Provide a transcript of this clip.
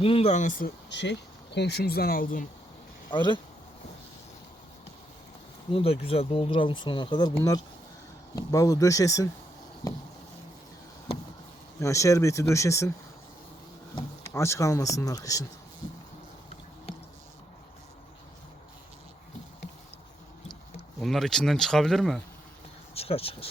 Bunun da anası şey, komşumuzdan aldığım arı. Bunu da güzel dolduralım sonuna kadar. Bunlar balı döşesin. Yani şerbeti döşesin. Aç kalmasınlar kışın. Onlar içinden çıkabilir mi? Çıkar çıkar.